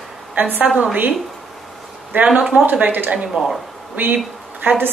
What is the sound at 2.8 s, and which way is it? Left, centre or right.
Speech, right.